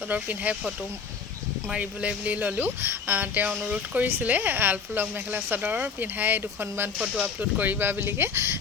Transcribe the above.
চাদৰ পিন্ধাই ফটো মাৰিবলৈ বুলি ল'লোঁ। তেওঁ অনুৰোধ কৰিছিলে, আলফুলক মেখেলা চাদৰ পিন্ধাই দুখনমান ফটো আপলোড কৰিবা বুলিকে।